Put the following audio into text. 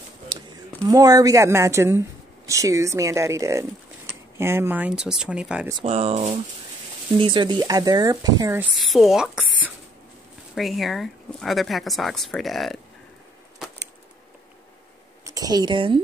More, we got matching shoes, me and Daddy did. And mine was 25 as well. And these are the other pair of socks right here. Other pack of socks for Dad. Caden.